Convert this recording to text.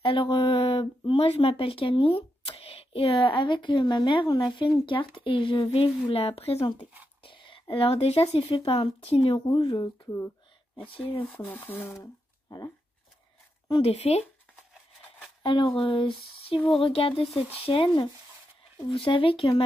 Alors moi je m'appelle Camille et avec ma mère on a fait une carte et je vais vous la présenter. Alors déjà c'est fait par un petit nœud rouge que qu'on a, voilà, on défait. Alors si vous regardez cette chaîne, vous savez que ma